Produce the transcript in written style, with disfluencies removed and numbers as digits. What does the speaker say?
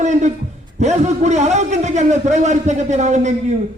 என்று பேசக்கூடிய அளவுக்கு இன்றைக்கு அந்த துறைவாரி சங்கத்தை நாங்கள் இன்றைக்கு.